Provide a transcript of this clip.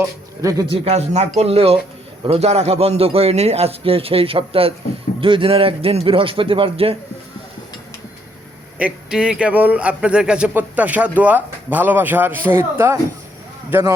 রেখেছি, কাজ না করলেও রোজা রাখা বন্ধ করিনি। আজকে সেই সপ্তাহে দুই দিনের একদিন বৃহস্পতিবার, যে একটি কেবল আপনাদের কাছে প্রত্যাশা, দোয়া, ভালোবাসার সহিততা যেন।